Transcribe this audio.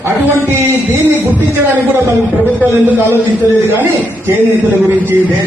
అటువంటి దీన్ని గుర్తించడానికి కూడా మన ప్రభుత్వాలు ఎందుకు ఆలోచించలేదు? కానీ చేనేతల గురించి.